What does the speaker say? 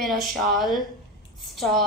मेरा shawl, stall.